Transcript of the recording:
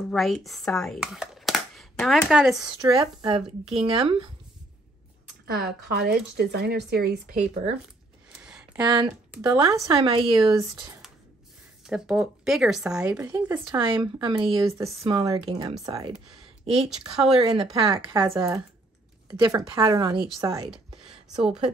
Right side. Now I've got a strip of Gingham Cottage Designer Series paper. And the last time I used the bigger side, but I think this time I'm going to use the smaller gingham side. Each color in the pack has a different pattern on each side. So we'll put